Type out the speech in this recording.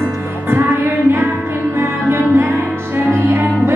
Tie your napkin round your neck, Chevy and.